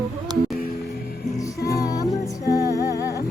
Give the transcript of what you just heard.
Sama sa.